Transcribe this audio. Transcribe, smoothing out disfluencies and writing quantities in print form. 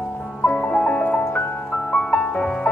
(no speech)